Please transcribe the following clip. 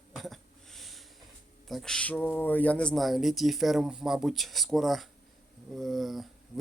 Так що, я не знаю, літій ферум, мабуть, скоро.